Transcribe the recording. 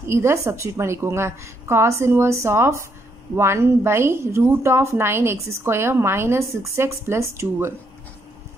இதை substitute பண்ணிக்கோங்க. Cos inverse of 1 by root of 9x square minus 6x plus 2.